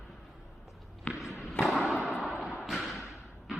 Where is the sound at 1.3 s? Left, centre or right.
Centre.